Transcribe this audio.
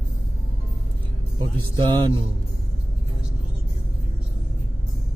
Pakistano.